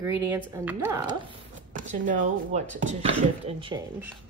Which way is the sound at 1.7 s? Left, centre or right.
Right.